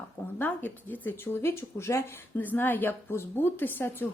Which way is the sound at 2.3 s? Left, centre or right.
Left.